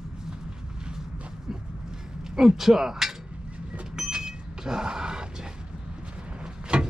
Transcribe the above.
우차. 자, 이제.